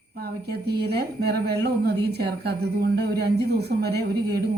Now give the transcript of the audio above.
പാവയ്ക്ക തീയൽ വേറെ വെള്ളമൊന്നും അധികം ചേർക്കാത്തത് കൊണ്ട് ഒരു 5 ദിവസം വരെ ഒരു കേടും.